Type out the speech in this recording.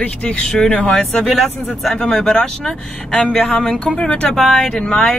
Richtig schöne Häuser. Wir lassen uns jetzt einfach mal überraschen. Wir haben einen Kumpel mit dabei, den Mike.